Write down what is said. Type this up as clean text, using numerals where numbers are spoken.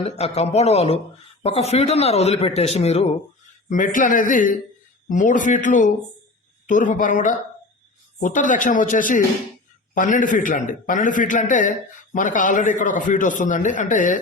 ఆ కాంపౌండ్ వాళ్ళు ఒక ఫీటున్నర వదిలిపెట్టేసి మీరు మెట్లు అనేది 3 ఫీట్లు తూర్పు పరమట, ఉత్తర దక్షిణం వచ్చేసి 12 ఫీట్లు అండి. 12 ఫీట్లు అంటే మనకు ఆల్రెడీ ఇక్కడ ఒక ఫీట్ వస్తుందండి. అంటే